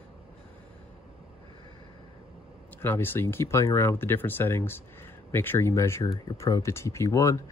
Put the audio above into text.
And obviously you can keep playing around with the different settings. Make sure you measure your probe to TP1.